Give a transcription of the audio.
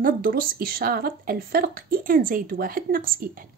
ندرس إشارة الفرق I n زائد 1 ناقص I n.